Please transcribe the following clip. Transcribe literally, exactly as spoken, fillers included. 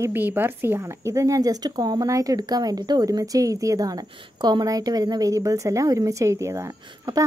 B bar C ആണ്. ഇത് ഞാൻ ജസ്റ്റ് കോമൺ ആയിട്ട് എടുക്കാൻ വേണ്ടിയിട്ട് ഒരുമിച്ച് എഴുതിയതാണ്. കോമൺ ആയിട്ട് വരുന്ന വേരിയബിൾസ് എല്ലാം ഒരുമിച്ച് എഴുതിയതാണ്. അപ്പോൾ.